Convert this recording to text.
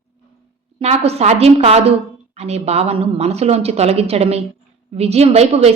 నాకు సాధ్యం కాదు అనే భావనను మనసులోంచి తొలగించడమే విజయం వైపు.